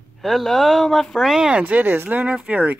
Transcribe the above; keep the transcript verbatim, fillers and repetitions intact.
Hello, my friends. It is Lunar Fury.